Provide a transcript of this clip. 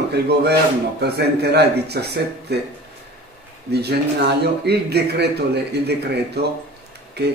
Che il governo presenterà il 17 di gennaio il decreto che